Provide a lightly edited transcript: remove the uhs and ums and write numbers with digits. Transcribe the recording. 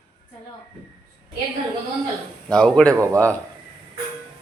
चलो, एक घालू का दोन घालू? अवघड आहे बाबा.